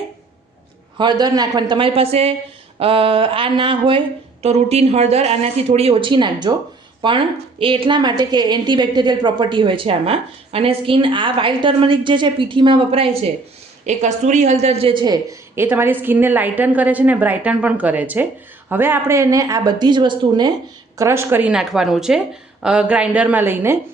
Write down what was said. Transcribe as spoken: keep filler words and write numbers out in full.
હળદર નાખવાની. તમારી પાસે આ ના હોય તો રૂટીન હળદર આનાથી થોડી ઓછી નાખજો, પણ એ એટલા માટે કે એન્ટીબેક્ટેરિયલ પ્રોપર્ટી હોય છે આમાં અને સ્કિન, આ વાઇલ્ડ ટર્મરિક જે છે પીઠીમાં વપરાય છે, એ કસ્તુરી હળદર જે છે એ તમારી સ્કિનને લાઇટન કરે છે ને બ્રાઇટન પણ કરે છે. હવે આપણે એને આ બધી જ વસ્તુને ક્રશ કરી નાખવાનું છે ગ્રાઇન્ડરમાં લઈને.